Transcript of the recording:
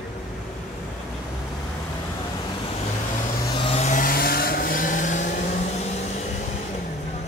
(no speech)